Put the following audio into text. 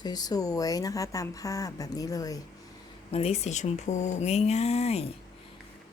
สวยๆนะคะ ตามภาพแบบนี้เลย มะลิสีชมพูง่ายๆ